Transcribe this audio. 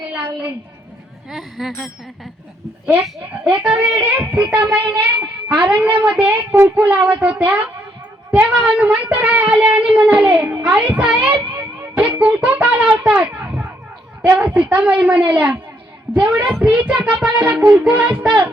लावले. एका वेळेस सीतामाईने अरण्यामध्ये कुंकू लावत होत्या, तेव्हा हनुमंतराय आले आणि म्हणाले, आई साहेब, हे कुंकू का लावतात? तेव्हा सीतामाई म्हणाल्या, जेवढ्या स्त्रीच्या कपाळाला कुंकू असतं.